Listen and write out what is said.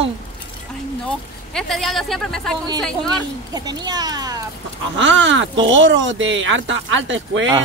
Ay, no. Este diablo siempre me saca un señor. Con el que tenía... Ajá, toro de alta, alta escuela.